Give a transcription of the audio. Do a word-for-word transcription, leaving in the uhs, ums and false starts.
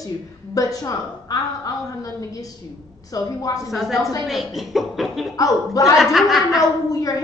You. But Trump, I, I don't have nothing against you. So if you watching this, don't So is that too say nothing. Oh, but I do want to know who your